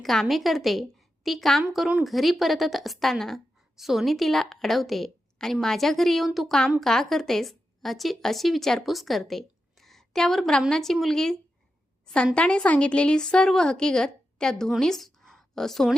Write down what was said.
कामे करते. ती काम करून घरी परतत असताना सोनी तिला अडवते आणि माझ्या घरी येऊन तू काम का करतेस अशी विचारपूस करते. त्यावर ब्राह्मणाची मुलगी संताने सांगितलेली सर्व हकीकत त्या सोनी.